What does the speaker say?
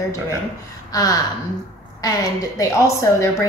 They're doing. Okay. And they also, their